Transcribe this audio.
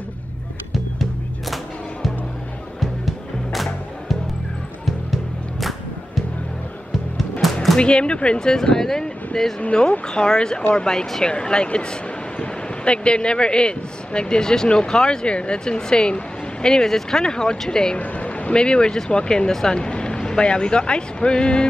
We came to Prince's Island. There's no cars or bikes here. Like, there never is. Like, there's just no cars here. That's insane. Anyways, it's kind of hot today. Maybe we're just walking in the sun. But yeah, we got ice cream.